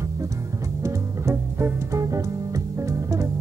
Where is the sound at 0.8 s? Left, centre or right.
Right.